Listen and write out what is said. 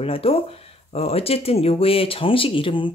몰라도 어쨌든 요거의 정식 이름은.